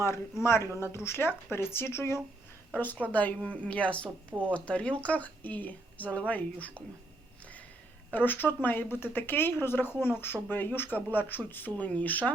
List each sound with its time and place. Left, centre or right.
0.4 s a woman's voice: left; by 4.1 s centre
4.3 s speech: right
4.5 s speech: centre
8.1 s speech: left